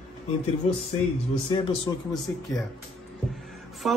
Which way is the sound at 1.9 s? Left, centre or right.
Centre.